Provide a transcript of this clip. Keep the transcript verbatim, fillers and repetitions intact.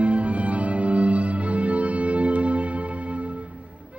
(no speech)